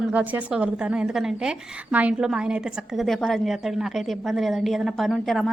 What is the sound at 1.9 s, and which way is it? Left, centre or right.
Speech, right.